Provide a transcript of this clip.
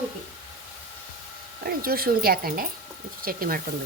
ಶುಂಠಿ ನೋಡಿ, ಒಂಚೂರು ಶುಂಠಿ ಹಾಕೊಂಡೆ, ಒಂಚೂರು ಚಟ್ನಿ ಮಾಡ್ಕೊಂಡು.